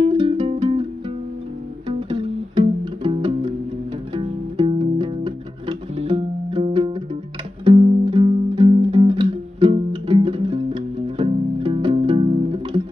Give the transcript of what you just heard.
(no speech)